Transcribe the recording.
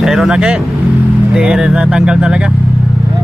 Pero na ke, hindi rin natanggal talaga.